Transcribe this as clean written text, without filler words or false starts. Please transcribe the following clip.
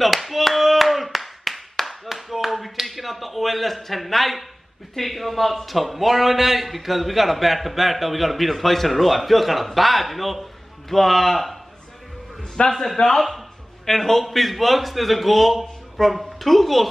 The books! Let's go. We're taking out the OLS tonight. We're taking them out tomorrow night because we got a back-to-back that we got to beat them twice in a row. I feel kind of bad, you know. But that's a dub. And Hope's books, there's a goal from two goals.